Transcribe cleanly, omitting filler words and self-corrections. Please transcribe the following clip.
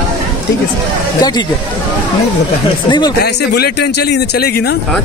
ठीक है सर। क्या ठीक है? नहीं बोल। ऐसे बुलेट ट्रेन चलेगी ना?